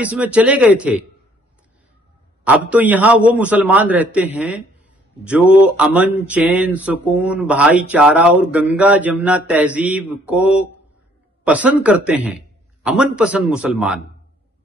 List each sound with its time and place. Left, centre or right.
0.0 s speech: centre
2.7 s speech: centre